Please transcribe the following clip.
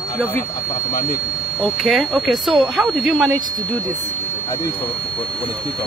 From Ameki. Okay. So how did you manage to do this? I do it for the state of.